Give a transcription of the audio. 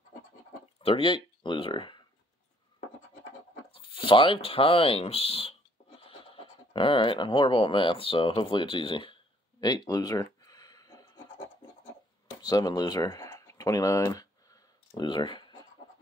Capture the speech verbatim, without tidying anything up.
thirty-eight, loser. Five times. All right, I'm horrible at math, so hopefully it's easy. Eight, loser. Seven, loser. twenty-nine, loser.